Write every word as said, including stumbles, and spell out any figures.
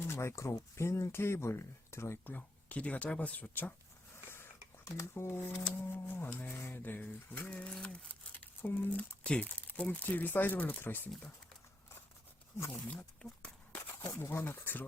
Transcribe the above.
마이크로 오 핀 케이블 들어있고요. 길이가 짧아서 좋죠. 그리고 안에 내부에 폼 팁, 폼 팁이 사이즈별로 들어있습니다. 뭐 없나 또? 어, 뭐가 하나 들어.